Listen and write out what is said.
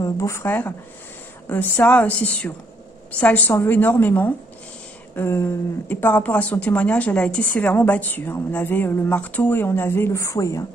beau-frère. Ça, c'est sûr. Ça, elle s'en veut énormément. Et par rapport à son témoignage, elle a été sévèrement battue. Hein. On avait le marteau et on avait le fouet. Hein.